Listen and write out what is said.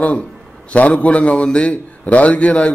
సానుకూలంగా ఉంది. రాజకీయ నాయకులు.